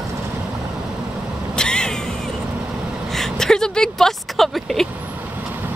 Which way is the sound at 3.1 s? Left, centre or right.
Centre.